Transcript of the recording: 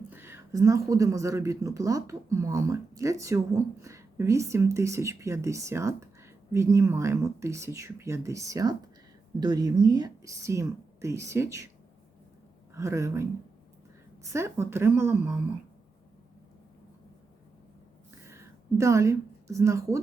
Знаходимо заробітну плату мами. Для цього 8050 віднімаємо 1050 дорівнює 7000 гривень. Це отримала мама. Далі знаходимо.